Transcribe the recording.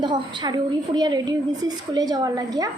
দেখো, শাড়ি উড়ি ফুরিয়া রেডি হয়ে গেছি স্কুলে যাওয়ার লাগিয়া।